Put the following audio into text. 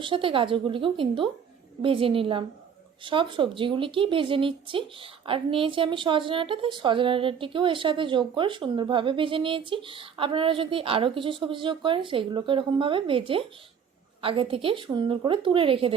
সাথে গাজরগুলিকেও কিন্তু ভেজে নিলাম। সব সবজিগুলিকেই ভেজে নিচ্ছি। আর নিয়েছি আমি সজনাটা, তাই সজনাটাটিকেও এর সাথে যোগ করে সুন্দরভাবে ভেজে নিয়েছি। আপনারা যদি আরও কিছু সবজি যোগ করেন সেগুলোকে এরকমভাবে ভেজে আগে থেকে সুন্দর করে তুলে রেখে দেবেন।